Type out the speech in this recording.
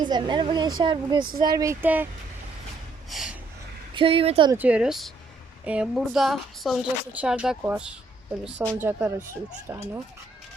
Merhaba gençler, bugün sizlerle birlikte köyümü tanıtıyoruz. Burada salıncaklı çardak var. Böyle salıncaklar var işte 3 tane.